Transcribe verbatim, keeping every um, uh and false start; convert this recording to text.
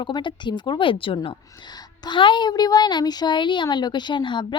রকম একটা থিম করবো এর জন্য। তো হাই এভরিওয়ান, আমি সহেলি, আমার লোকেশান হাবড়া।